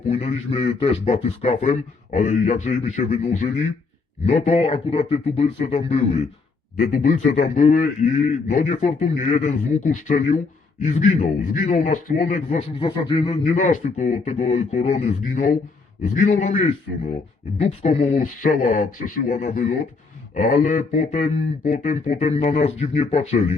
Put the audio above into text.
Płynęliśmy też batyskafem, ale jak żeśmy się wynurzyli, no to akurat te tubylce tam były. Te tubylce tam były i no niefortunnie jeden z łuku szczelił i zginął. Zginął nasz członek, w zasadzie nie nasz, tylko tego Korony zginął. Zginął na miejscu, no. Dupsko mu strzała przeszyła na wylot, ale potem na nas dziwnie patrzyli.